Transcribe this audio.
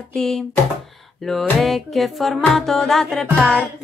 L'orecchio è formato da tre parti.